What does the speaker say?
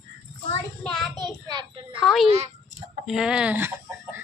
కోడికి మేత వేసినట్టున్నా. హాయ్.